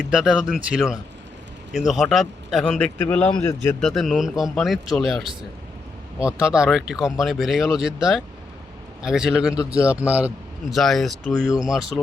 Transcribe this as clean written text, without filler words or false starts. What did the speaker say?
জেদ্দাতে এতদিন ছিল না, কিন্তু হঠাৎ এখন দেখতে পেলাম যে জেদ্দাতে নুন কোম্পানি চলে আসছে। অর্থাৎ আরও একটি কোম্পানি বেড়ে গেল জেদ্দায়। আগে ছিল কিন্তু আপনার জায়েজ, টু you, মার্সুল।